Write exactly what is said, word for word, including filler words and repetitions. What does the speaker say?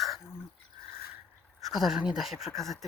No. Szkoda, że nie da się przekazać tego.